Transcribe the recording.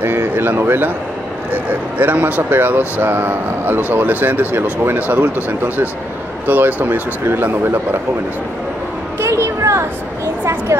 En la novela eran más apegados a los adolescentes y a los jóvenes adultos, entonces todo esto me hizo escribir la novela para jóvenes. ¿Qué libros piensas que